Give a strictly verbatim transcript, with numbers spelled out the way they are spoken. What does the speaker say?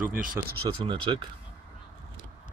Również szacuneczek.